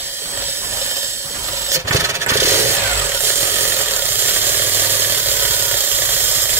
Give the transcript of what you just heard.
(no speech)